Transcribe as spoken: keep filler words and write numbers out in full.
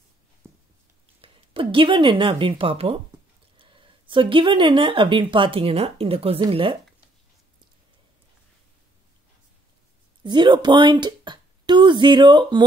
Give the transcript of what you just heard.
இப்போ கிவன் என்ன அப்படின்னு பார்ப்போம். ஸோ கிவன் என்ன அப்படின்னு பார்த்தீங்கன்னா இந்த கொஸ்டினில் zero point two zero.